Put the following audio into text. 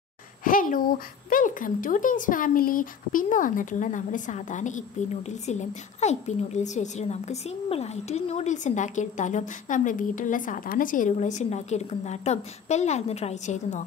Hello, welcome to Teens Family. അപ്പോൾ ഇന്ന് വന്നിട്ടുള്ള നമ്മുടെ സാധാരണ ഇപ്പി നൂഡിൽസ് ഇല്ലേ, ആ ഇപ്പി നൂഡിൽസ് വെച്ചിട്ട് നമുക്ക് സിമ്പിളായിട്ട് നൂഡിൽസ് ഉണ്ടാക്കിയെടുത്താലും നമ്മുടെ വീട്ടിലുള്ള സാധാരണ ചേരുവകൾ വെച്ച് ഉണ്ടാക്കിയെടുക്കുന്നതാട്ടോ. അപ്പോൾ എല്ലാവരും ട്രൈ ചെയ്ത് നോക്കാം.